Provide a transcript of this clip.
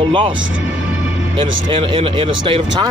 Lost in a state of time.